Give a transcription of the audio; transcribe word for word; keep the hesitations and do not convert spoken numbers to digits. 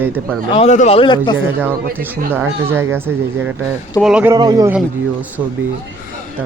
যেতে পারবেন। আমাদের তো ভালোই লাগতাছে। ওই জায়গায় যাওয়ার পথে সুন্দর আরেকটা জায়গা আছে, যে জায়গাটায় তোমার লগের ওরা ওই ওখানে। ভিডিও, ছবি।